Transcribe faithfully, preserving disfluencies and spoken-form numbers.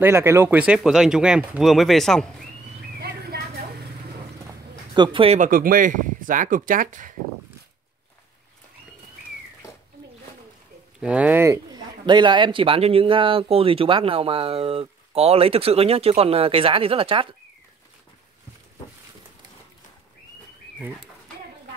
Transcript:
Đây là cái lô quế xếp của gia đình chúng em vừa mới về xong. Cực phê và cực mê, giá cực chát. Đấy. Đây là em chỉ bán cho những cô gì chú bác nào mà có lấy thực sự thôi nhá, chứ còn cái giá thì rất là chát. Đấy.